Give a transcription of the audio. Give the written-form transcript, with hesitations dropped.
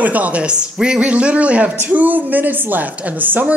With all this, we literally have 2 minutes left, and the summer